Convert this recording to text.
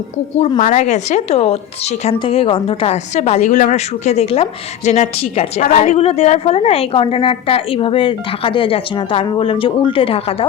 কুকুর মারা গেছে, তো সেখান থেকে গন্ধটা আসছে। বালিগুলো আমরা শুকে দেখলাম যে না ঠিক আছে। আর বালিগুলো দেওয়ার ফলে না এই কন্টেনারটা এইভাবে ঢাকা দেওয়া যাচ্ছে না, তো আমি বললাম যে উল্টে ঢাকা দাও।